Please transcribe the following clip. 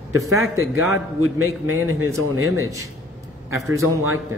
The fact that God would make man in his own image, after his own likeness.